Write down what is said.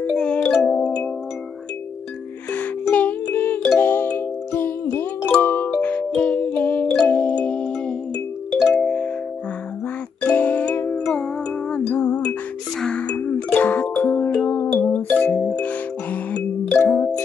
を。リンリンリンリンリンリンリンリンリン。慌てんぼうのサンタクロース、煙突。